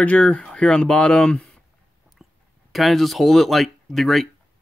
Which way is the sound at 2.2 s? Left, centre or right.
Centre.